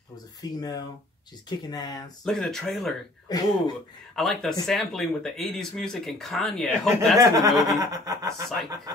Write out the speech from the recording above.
It was a female. She's kicking ass. Look at the trailer. Ooh, I like the sampling with the 80s music and Kanye. I hope that's in the movie. Psych.